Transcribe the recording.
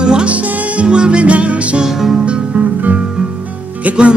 Aguacero amenaza que cuando.